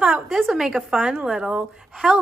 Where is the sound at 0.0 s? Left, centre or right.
Centre.